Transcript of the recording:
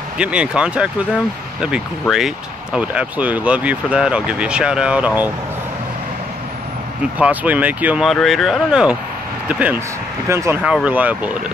Get me in contact with him. That'd be great. I would absolutely love you for that. I'll give you a shout out. I'll possibly make you a moderator. I don't know. Depends. Depends on how reliable it is.